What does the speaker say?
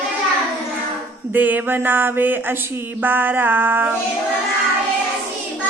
देवनावे अशी 12.